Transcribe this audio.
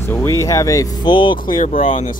So we have a full clear bra on this